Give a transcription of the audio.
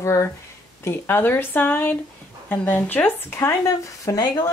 Over the other side, and then just kind of finagle